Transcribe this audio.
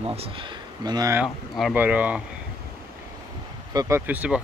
Altså. Men ja, nå er det bare å få et par pust i bakken.